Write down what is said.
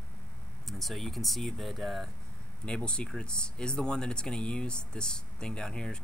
And so you can see that enable secrets is the one that it's going to use. This thing down here is